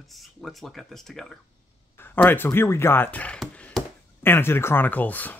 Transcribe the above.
Let's look at this together. All right, so here we got Annotated Chronicles.